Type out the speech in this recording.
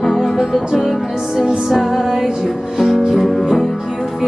But the darkness inside you can make you feel.